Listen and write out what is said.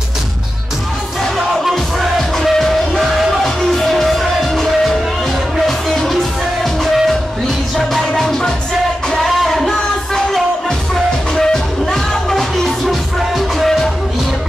Please, your guide and protect them. Now sell out my friend. Now but this my friend.